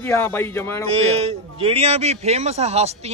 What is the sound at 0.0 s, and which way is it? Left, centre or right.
Speech, centre.